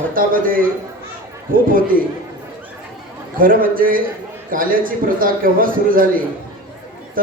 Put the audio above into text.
भारतामध्ये खूप होती. खरं म्हणजे काल्याची प्रथा केव्हा सुरू झाली?